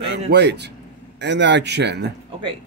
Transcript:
Wait. And action. Okay.